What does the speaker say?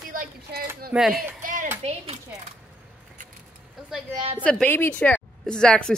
See, like the chairs. Man. They had a baby chair. Looks like that. It's a baby chair. This is actually